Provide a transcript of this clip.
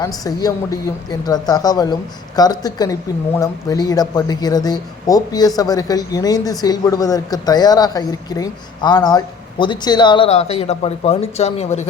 செய்ய முடியும் என்ற தகவலும் கருத்து கணிப்பின் மூலம் வெளியிடப்படுகிறது. ஓபிஎஸ் அவர்கள் இணைந்து செயல்படுவதற்கு தயாராக இருக்கிறேன். ஆனால் பொதுச் செயலாளராக எடப்பாடி பழனிசாமி அவர்கள்.